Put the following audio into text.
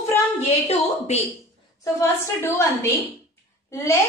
From A to B. So first do one thing. Let